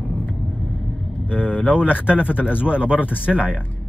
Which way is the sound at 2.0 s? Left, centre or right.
Right.